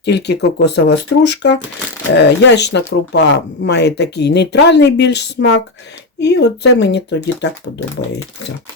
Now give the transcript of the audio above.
Тільки кокосова стружка. Ячна крупа має такий нейтральний більш смак. І оце мені тоді так подобається.